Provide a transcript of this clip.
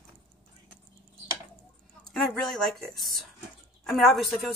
And I really like this. I mean, obviously, if it was